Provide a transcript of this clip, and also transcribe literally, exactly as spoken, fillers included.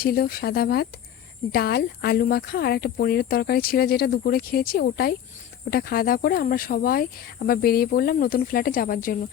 ছিল সাদা ভাত, ডাল, আলু মাখা আর একটা পনিরের তরকারি ছিল যেটা দুপুরে খেয়েছি ওটাই। ওটা খাওয়া দাওয়া করে আমরা সবাই আবার বেরিয়ে পড়লাম নতুন ফ্ল্যাটে যাওয়ার জন্য।